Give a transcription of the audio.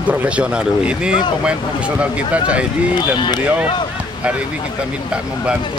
Profesional dulu. Ini pemain profesional kita, Cak Edi, dan beliau hari ini kita minta membantu.